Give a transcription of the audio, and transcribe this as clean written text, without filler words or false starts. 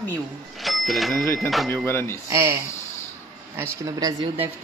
Mil. 380 mil guaranis. É. Acho que no Brasil deve